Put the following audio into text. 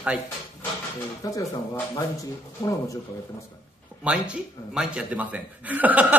はい。達也さんは毎日炎のジョーカーをやってますか？毎日？毎日やってません。